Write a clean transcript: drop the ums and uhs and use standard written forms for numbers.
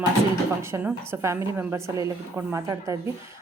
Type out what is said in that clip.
Function. So family members ಎಲ್ಲ ಇಲ್ಲೇ ಕುತ್ಕೊಂಡು ಮಾತಾಡ್ತಾ ಇದ್ವಿ.